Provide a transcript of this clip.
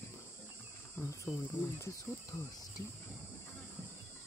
I also want to watch. So thirsty.